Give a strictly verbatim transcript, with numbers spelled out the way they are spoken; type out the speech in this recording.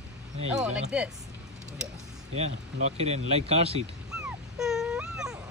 Oh, There you go. Like this. Yes. Yeah, lock it in like car seat.